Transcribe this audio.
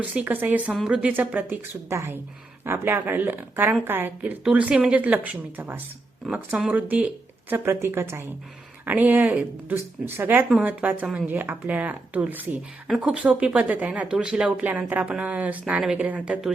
तुलसी कसं हे समृद्धीचं प्रतीकसुद्धा आहे आपल्या, कारण काय की तुलसी म्हणजेच लक्ष्मीचा वास, मग समृद्धीचं प्रतीकच आहे. आणि सगळ्यात महत्त्वाचं म्हणजे आपल्या तुलसी, आणि खूप सोपी पद्धत आहे ना, तुळशीला उठल्यानंतर आपण स्नान वगैरे नंतर.